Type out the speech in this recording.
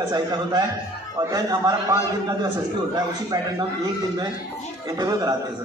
SI का होता है और then हमारा 5 दिन का जो SSB होता है, उसी पैटर्न में हम एक दिन में इंटरव्यू कराते हैं सर।